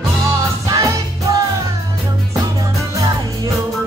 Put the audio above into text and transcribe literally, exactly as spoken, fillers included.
Oh,